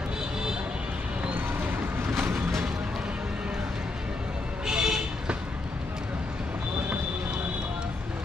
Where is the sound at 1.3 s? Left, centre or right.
Right.